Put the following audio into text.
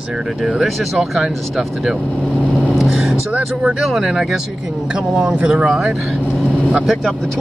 There to do. There's just all kinds of stuff to do. So that's what we're doing, and I guess you can come along for the ride. I picked up the